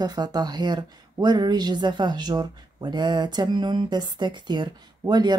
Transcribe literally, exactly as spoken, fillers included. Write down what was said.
فطهر والرجز فاهجر ولا تمنن تستكثر.